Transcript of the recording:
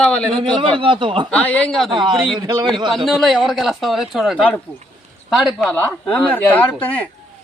నిలబడిపోతావు. ఏం కాదు, ఇప్పుడు ఈ పందెంలో ఎవరు గెలుస్తావో అనేది చూడండి. తాడుపు. తాడిపాలా? తాడుతూనే.